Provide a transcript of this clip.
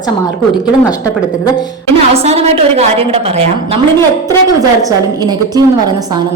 Mark ഒരിക്കലും നഷ്ടപ്പെടുത്തരുത്. പിന്നെ അവസാനമായിട്ട് ഒരു കാര്യം കൂടെ പറയാം. നമ്മളിനി എത്രയൊക്കെ വിചാരിച്ചാലും ഈ നെഗറ്റീവ് എന്ന് പറയുന്ന സാധനം